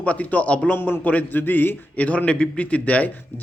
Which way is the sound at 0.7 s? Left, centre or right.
Left.